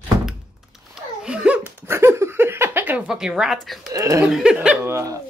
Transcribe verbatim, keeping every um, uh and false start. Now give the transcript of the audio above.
I got a fucking rat. Oh, wow.